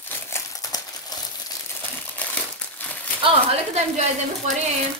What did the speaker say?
آه، حالا که داریم جایزه می‌خوریم.